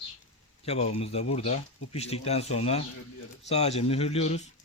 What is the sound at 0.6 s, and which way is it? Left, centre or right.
A man's voice, centre.